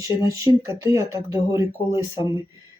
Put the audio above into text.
Ще начинка, то я так догори колесами.